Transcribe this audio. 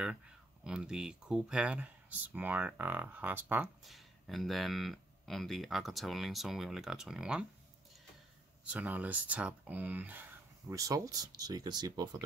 On the Coolpad Smart Hotspot, and then on the Alcatel Linkzone we only got 21. So now let's tap on results so you can see both of the